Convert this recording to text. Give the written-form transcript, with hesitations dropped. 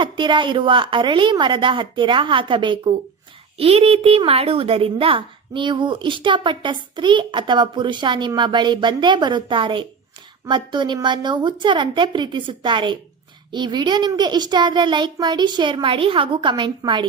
ಹತ್ತಿರ ಇರುವ ಅರಳಿ ಮರದ ಹತ್ತಿರ ಹಾಕಬೇಕು. ಈ ರೀತಿ ಮಾಡುವುದರಿಂದ ನೀವು ಇಷ್ಟಪಟ್ಟ ಸ್ತ್ರೀ ಅಥವಾ ಪುರುಷ ನಿಮ್ಮ ಬಳಿ ಬಂದೇ ಬರುತ್ತಾರೆ ಮತ್ತು ನಿಮ್ಮನ್ನು ಹುಚ್ಚರಂತೆ ಪ್ರೀತಿಸುತ್ತಾರೆ. ಈ ವಿಡಿಯೋ ನಿಮಗೆ ಇಷ್ಟ ಆದರೆ ಲೈಕ್ ಮಾಡಿ, ಶೇರ್ ಮಾಡಿ ಹಾಗೂ ಕಮೆಂಟ್ ಮಾಡಿ.